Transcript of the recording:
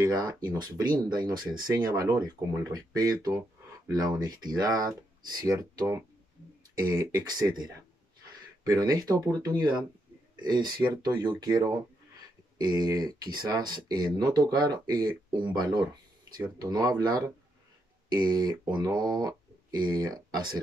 Y nos brinda y nos enseña valores como el respeto, la honestidad, ¿cierto? Etcétera. Pero en esta oportunidad, es cierto, yo quiero quizás no tocar un valor, ¿cierto? No hablar o no hacer.